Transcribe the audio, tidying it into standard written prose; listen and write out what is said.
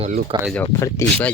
Look આવે જો ફરતી બાજુ.